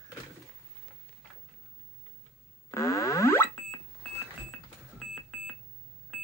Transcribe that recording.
(no speech)